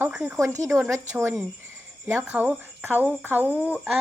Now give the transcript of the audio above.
เขาคือคนที่โดนรถชน แล้วเขา